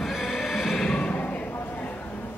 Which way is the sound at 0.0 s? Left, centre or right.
Centre.